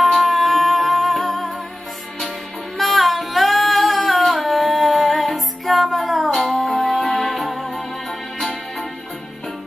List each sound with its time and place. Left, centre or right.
0.0 s music: centre
2.8 s singing: centre
6.6 s music: centre